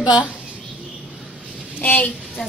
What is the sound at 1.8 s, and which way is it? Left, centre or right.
Speech, left.